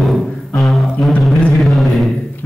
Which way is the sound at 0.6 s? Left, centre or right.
Centre.